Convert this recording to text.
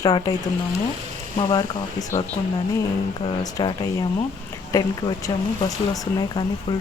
Start అవుతున్నాము. మా వారికి ఆఫీస్ వర్క్ ఉందని ఇంకా స్టార్ట్ అయ్యాము. 10కి వచ్చాము. బస్సులు వస్తున్నాయి కానీ ఫుల్.